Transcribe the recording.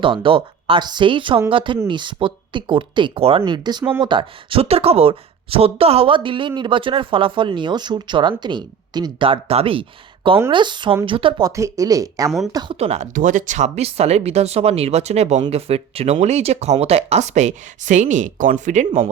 দ্বন্দ্ব, আর সেই সংঘাতের নিষ্পত্তি করতেই কড়া নির্দেশ মমতার। সূত্রের খবর, সদ্য হওয়া দিল্লির নির্বাচনের ফলাফল নিয়েও সুর চড়ান তিনি। তার দাবি, কংগ্রেস সমঝোতার পথে এলে এমনটা হতো না। 2026 সালের বিধানসভা নির্বাচনে বঙ্গে ফের তৃণমূলেই যে ক্ষমতায় আসবে সেই নিয়ে কনফিডেন্ট মমতা।